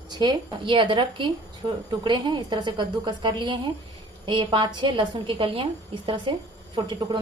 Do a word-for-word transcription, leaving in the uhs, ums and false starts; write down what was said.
छः ये अदरक की टुकड़े हैं, इस तरह से कद्दूकस कर लिए हैं। ये पाँच छः लहसुन की कलियां इस तरह से छोटे टुकड़ों।